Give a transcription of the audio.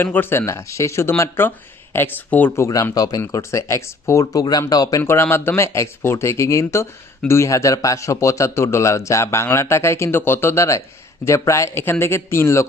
করছে না, সে শুধুমাত্র X4 প্রোগ্রামটা ওপেন করছে। X4 প্রোগ্রামটা ওপেন করার মাধ্যমে X4 থেকে কিন্তু $2575, যা বাংলা টাকায় কিন্তু কত দাঁড়ায়, যে প্রায় এখান থেকে 3 লক্ষ।